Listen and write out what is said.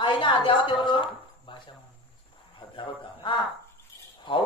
అయినా ఆ దేవత ఎవరు? ఆ దేవత. ఆ.